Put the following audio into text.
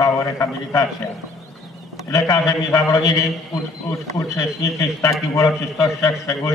Rehabilitacja. Lekarze mi zabronili uczestniczyć w takich uroczystościach, szczególnie.